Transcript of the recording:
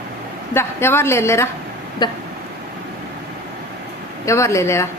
దా, ఎవరు లేరులేరా, దా, ఎవరు లేరులేరా.